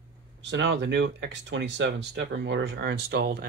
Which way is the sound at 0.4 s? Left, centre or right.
Right.